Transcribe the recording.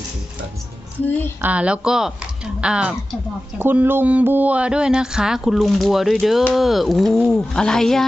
แล้วก็ จะบอก คุณลุงบัวด้วยนะคะ คุณลุงบัวด้วยเด้ออู้อะไรอะ